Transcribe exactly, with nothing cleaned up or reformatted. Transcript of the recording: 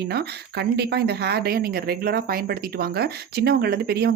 கண்டிப்பாக இந்த ஹேர் டையை நீங்கள் ரெகுலராக பயன்படுத்திட்டு வாங்க. சின்னவங்கலேருந்து பெரியவங்க.